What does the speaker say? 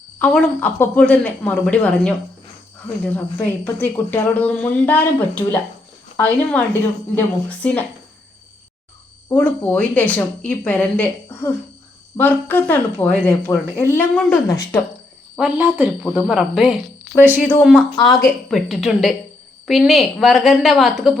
അവളും അപ്പപ്പോൾ തന്നെ മറുപടി പറഞ്ഞു. എന്റെ റബ്ബേ, ഇപ്പത്തെ ഈ കുട്ടികളോടൊന്നും മുണ്ടാനും പറ്റൂല. അതിനും വേണ്ടിനും എന്റെ മുഹ്സിന. ഓള് പോയിന്റെ ശേഷം ഈ പെരന്റെ ബർക്കത്താണ് പോയതേപ്പോലുണ്ട്. എല്ലാം കൊണ്ടും നഷ്ടം. വല്ലാത്തൊരു പുതുമ റബ്ബേ. റഷീദ് ഉമ്മ ആകെ പെട്ടിട്ടുണ്ട്. പിന്നെ വർഗറിന്റെ ഭാഗത്തേക്ക്.